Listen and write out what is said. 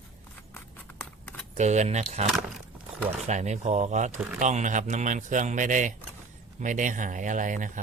เกินนะครับ ขวดใส่ไม่พอก็ถูกต้องนะครับ น้ำมันเครื่องไม่ได้หายอะไรนะครับ